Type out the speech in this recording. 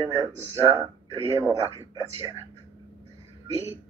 Za prijem ovakvih pacijenata. I